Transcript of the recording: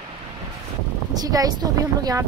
जी guys, तो अभी हम लोग यहाँ।